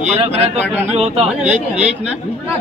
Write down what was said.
फर्क है तो कुछ भी होता। एक ना।